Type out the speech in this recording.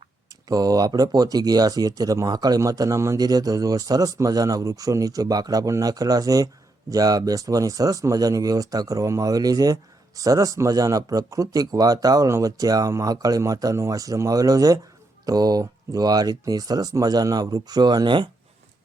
તો આપણે પહોંચી ગયા છીએ અત્યારે મહાકાળી માતાના મંદિરે. તો જો સરસ મજાના વૃક્ષો નીચે બાકડા પણ નાખેલા છે, જ્યાં બેસવાની સરસ મજાની વ્યવસ્થા કરવામાં આવેલી છે. સરસ મજાના પ્રાકૃતિક વાતાવરણ વચ્ચે આ મહાકાળી માતાનો આશ્રમ આવેલો છે. તો જો આ રીતની સરસ મજાના વૃક્ષો અને